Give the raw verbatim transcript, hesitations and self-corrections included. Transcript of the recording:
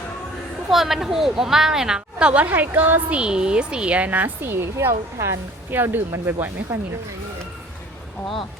ทุกคนมันถูกมากๆเลยนะ แต่ว่าไทเกอร์สีสีอะไรนะ สีที่เราทานที่เราดื่มมันบ่อยๆ ไม่ค่อยมีนะ อ๋อ